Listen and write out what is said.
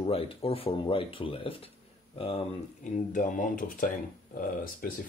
Right or from right to left in the amount of time specified.